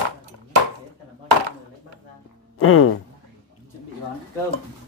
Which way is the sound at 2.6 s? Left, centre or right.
Left.